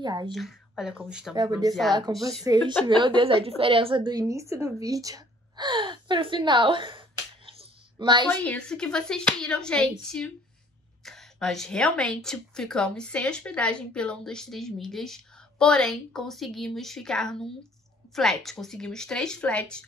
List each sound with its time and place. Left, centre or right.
0.0 s a woman's voice: centre
0.3 s a woman's voice: centre
2.1 s a woman's voice: centre
8.3 s a woman's voice: centre